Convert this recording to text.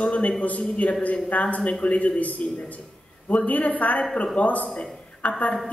Solo nei consigli di rappresentanza, nel collegio dei sindaci. Vuol dire fare proposte a partire.